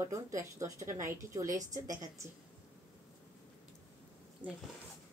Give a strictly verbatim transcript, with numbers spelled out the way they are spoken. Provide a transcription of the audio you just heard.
Cotton. তো একশো দশ টাকা নাইটি চলে এসছে, দেখাচ্ছি। দেখো।